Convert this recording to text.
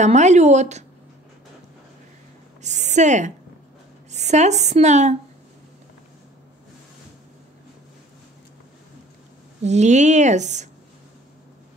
Самолет. С. Сосна. Лес.